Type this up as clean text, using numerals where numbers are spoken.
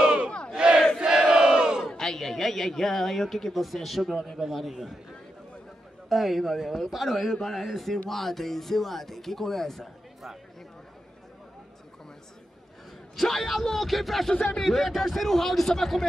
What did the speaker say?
Terceiro! Ai, ai, ai, ai, ai, o que que você achou, meu amigo Alvarinho? Aí, meu amigo, para aí, se matem, se matem. Quem começa? Você começa. Jaya Luke versus MD, terceiro round, só vai começar.